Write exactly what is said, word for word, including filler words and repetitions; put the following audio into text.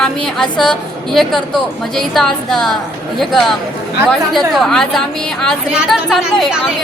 आम्ही असं हे करतो, म्हणजे इथं आज अ, हे ग- बळी देतो. आज आम्ही आज रिटर्न चाललोय आम्ही.